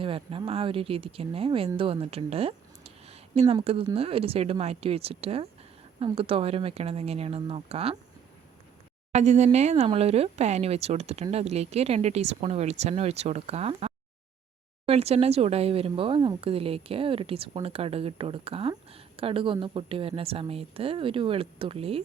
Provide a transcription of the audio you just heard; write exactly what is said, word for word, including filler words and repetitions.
വരണം. ആ ഒരു രീതിക്ക് തന്നെ വെന്ത് വന്നിട്ടുണ്ട്. ഇനി നമുക്കിതൊന്ന് ഒരു സൈഡ് മാറ്റി വെച്ചിട്ട് നമുക്ക് തോരൻ വെക്കണത് എങ്ങനെയാണെന്ന് നോക്കാം. ആദ്യം തന്നെ നമ്മളൊരു പാന് വെച്ച് കൊടുത്തിട്ടുണ്ട്. അതിലേക്ക് രണ്ട് ടീസ്പൂൺ വെളിച്ചെണ്ണ ഒഴിച്ച് കൊടുക്കാം. വെളിച്ചെണ്ണ ചൂടായി വരുമ്പോൾ നമുക്കിതിലേക്ക് ഒരു ടീസ്പൂൺ കടുക് ഇട്ട് കൊടുക്കാം. കടുകൊന്ന് പൊട്ടി വരുന്ന സമയത്ത് ഒരു വെളുത്തുള്ളി.